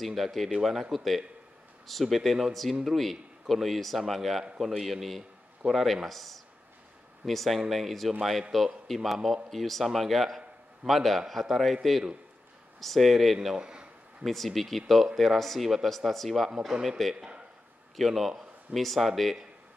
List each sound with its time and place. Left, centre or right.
0.0 s speech: centre
13.6 s speech: centre
14.2 s a man's voice: centre
17.9 s speech: centre